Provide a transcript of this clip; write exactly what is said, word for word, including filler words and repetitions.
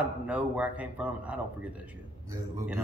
Know where I came from, and I don't forget that shit. Yeah, You know?